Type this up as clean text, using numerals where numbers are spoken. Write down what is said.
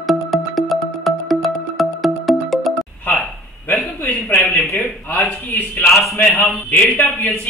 Hi, welcome to Agent Private Limited. आज की इस क्लास में हम डेल्टा पीएलसी।